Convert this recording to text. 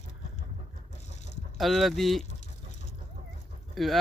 الذي.